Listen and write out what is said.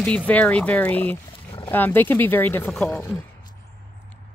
Be very, very, they can be very difficult.